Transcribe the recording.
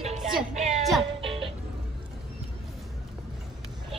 Jump, jump.